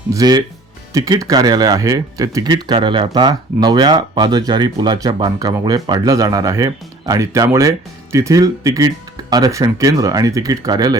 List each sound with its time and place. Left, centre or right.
0.1 s speech: centre